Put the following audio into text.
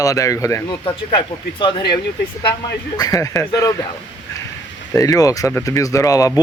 9 годин. Ну та чекай, по 500 гривень ти сюди майже і заробила. Та й люкс, аби тобі здорова.